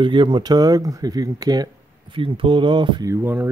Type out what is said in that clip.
Just give them a tug. If you can pull it off, you want to.